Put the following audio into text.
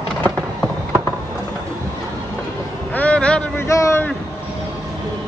And how did we go?